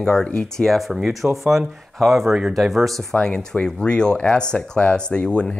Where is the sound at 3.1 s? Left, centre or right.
Centre.